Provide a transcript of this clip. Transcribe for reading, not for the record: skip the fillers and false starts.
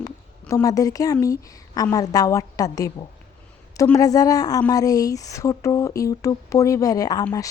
তোমাদেরকে আমি আমার দাওয়াতটা দেব। তোমরা যারা আমার এই ছোট ইউটিউব পরিবারে আমার